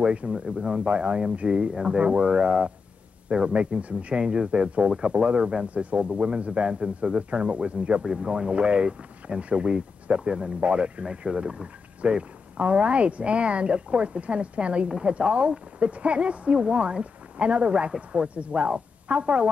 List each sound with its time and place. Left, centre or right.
0.2 s speech: right
0.6 s speech: centre
0.8 s speech: right
11.6 s speech: right
15.1 s speech: right